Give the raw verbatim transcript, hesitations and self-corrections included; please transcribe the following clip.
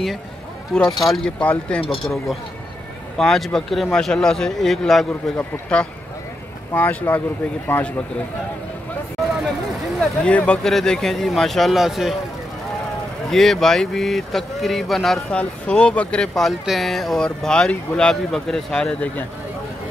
है, पूरा साल ये पालते हैं बकरों को। पांच बकरे माशाल्लाह से एक लाख रुपए का पुट्ठा, पाँच लाख रुपए के पांच बकरे। ये बकरे देखें जी माशाल्लाह से, ये भाई भी तकरीबन हर साल सौ बकरे पालते हैं और भारी गुलाबी बकरे सारे देखें।